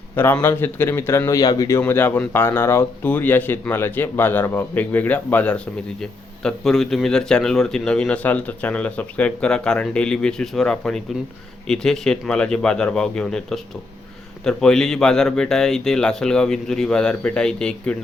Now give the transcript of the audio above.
रामराम शेतकरी मित्रांनो, या व्हिडिओमध्ये आपण पाहणार आहोत तूर या शेतमालाचे बाजारभाव वेगवेगळ्या बाजार समितीचे. तत्पूर्वी तुम्ही जर चॅनलवरती नवीन असाल तर चॅनलला सबस्क्राईब करा, कारण डेली बेसिसवर आपण इथून इथे शेतमालाचे बाजारभाव घेऊन येत असतो. तर पहिली जी बाजारपेठ आहे इथे लासलगाव विंचूर ही बाजारपेठ आहे. इथे 1 क्विंटल.